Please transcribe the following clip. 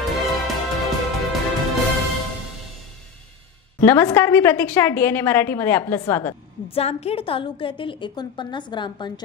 नमस्कार, मी प्रतीक्षा, DNA मराठीमध्ये आपलं स्वागत. जामखेड तालुक्यातील 49 ग्रामपंचायत.